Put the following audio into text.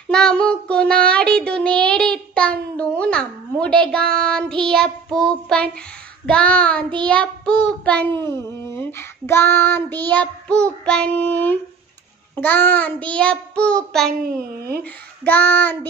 നമുക്കു നാടിതു നേടിത്തന്നു നമ്മുടെ ഗാന്ധിയപ്പൂപ്പൻ, ഗാന്ധിയപ്പൂപ്പൻ, ഗാന്ധിയപ്പൂപ്പൻ, ഗാന്ധിയപ്പൂപ്പൻ, ഗാന്ധി.